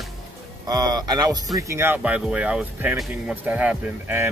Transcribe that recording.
And I was freaking out, by the way. I was panicking once that happened. And